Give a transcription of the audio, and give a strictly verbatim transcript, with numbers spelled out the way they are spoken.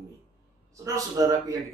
Saudara-saudaraku yang